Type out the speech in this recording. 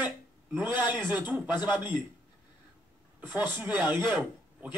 Nou reyalize tou, paske pa bliye, fò w siveye aryè w, ok.